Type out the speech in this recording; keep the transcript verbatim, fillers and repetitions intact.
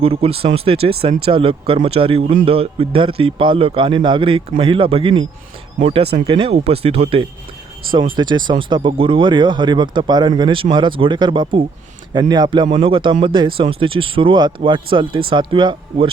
गुरुकुल संस्थेचे संचालक, कर्मचारी वृंद, विद्यार्थी, पालक आणि नागरिक, महिला भगिनी मोठ्या संख्येने उपस्थित होते. संस्थेचे संस्थापक गुरुवर्य हरिभक्त पारायण गणेश महाराज घोडेकर बापू यांनी आपल्या मनोगतामध्ये संस्थेची सुरुवात, वाटचाल ते सातव्या वर्षी.